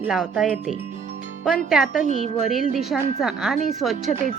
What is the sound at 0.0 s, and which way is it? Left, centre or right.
A woman's voice, centre.